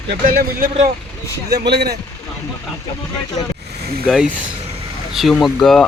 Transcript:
ಇಲ್ಲೇ ಬಿಡ್ರು, ಇಲ್ಲೇ ಮುಲಗಿನೆ. ಗೈಸ್, ಶಿವಮೊಗ್ಗ.